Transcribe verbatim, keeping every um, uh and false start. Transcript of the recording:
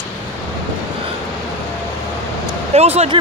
It was like.